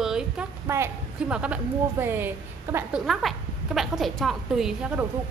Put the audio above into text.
Với các bạn khi mà các bạn mua về, các bạn tự lắp ấy, các bạn có thể chọn tùy theo cái độ thu.